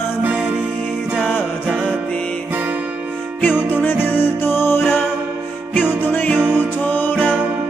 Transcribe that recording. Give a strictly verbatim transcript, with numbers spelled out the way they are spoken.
मेरी जा जाती है, क्यों तूने दिल तोड़ा, क्यों तूने यूं छोड़ा।